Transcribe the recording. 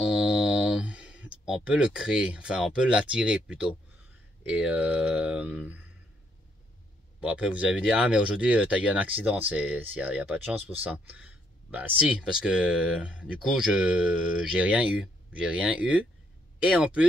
On peut le créer, enfin on peut l'attirer plutôt. Et bon, après vous allez me dire, ah mais aujourd'hui t'as eu un accident, il n'y a pas de chance pour ça. Bah si, parce que du coup j'ai rien eu, j'ai rien eu. Et en plus